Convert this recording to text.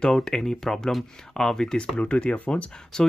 Without any problem with these Bluetooth earphones. So